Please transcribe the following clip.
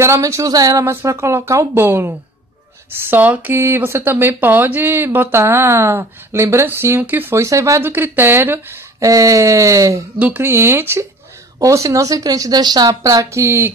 Geralmente usa ela mais para colocar o bolo. Só que você também pode botar lembrancinho, o que for. Isso aí vai do critério do cliente. Ou se não, se o cliente deixar para que